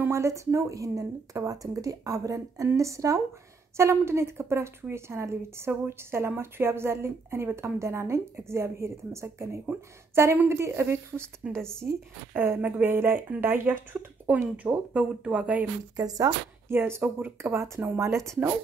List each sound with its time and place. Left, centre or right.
0.1 s speech: right
11.4 s speech: centre
11.8 s speech: right; by 15.6 s centre
16.0 s speech: right
16.6 s speech: right